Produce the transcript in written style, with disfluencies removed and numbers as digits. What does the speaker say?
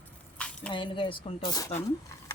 లైన్గా వేసుకుంటూ వస్తాను.